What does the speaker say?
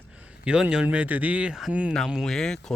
이런 열매들이 한 나무에 거의